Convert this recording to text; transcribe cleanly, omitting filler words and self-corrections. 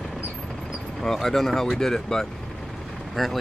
Well, I don't know how we did it, but apparently